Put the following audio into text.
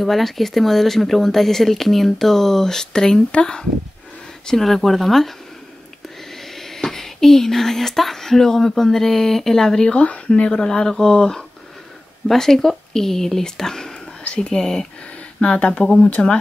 Balance, que este modelo, si me preguntáis, es el 530, si no recuerdo mal. Y nada, ya está. Luego me pondré el abrigo negro largo básico y lista. Así que nada, tampoco mucho más.